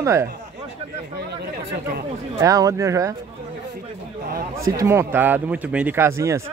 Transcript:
Não é? É aonde, minha joia? Sítio Montado, muito bem, de casinhas.